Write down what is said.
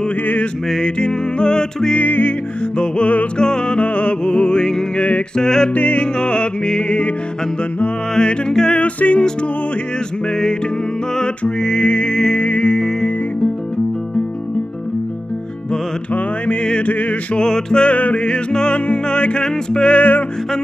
His mate in the tree. The world's gone a wooing, excepting of me. And the nightingale sings to his mate in the tree. The time it is short, there is none I can spare, and